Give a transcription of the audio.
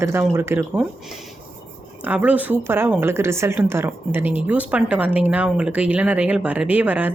தான் உங்களுக்கு இருக்கும். அவ்வளோ சூப்பராக உங்களுக்கு ரிசல்ட்டும் தரும். இந்த நீங்கள் யூஸ் பண்ணிட்டு வந்தீங்கன்னா உங்களுக்கு இளநரைகள் வரவே வராது.